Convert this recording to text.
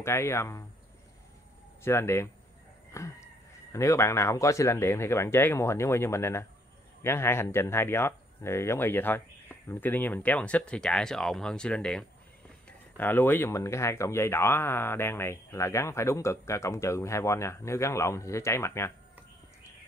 Cái xi lanh điện. Nếu các bạn nào không có xi lanh điện thì các bạn chế cái mô hình giống y như mình này nè, gắn hai hành trình hai diode thì giống y vậy thôi. Mình cứ như mình kéo bằng xích thì chạy sẽ ồn hơn xi lanh điện. Lưu ý giùm mình cái hai cọng dây đỏ đen này là gắn phải đúng cực cộng trừ 12V nha, nếu gắn lộn thì sẽ cháy mạch nha.